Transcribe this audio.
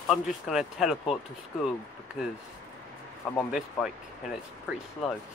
I'm just going to teleport to school because I'm on this bike and it's pretty slow.